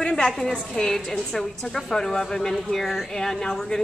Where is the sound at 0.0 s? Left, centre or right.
Centre.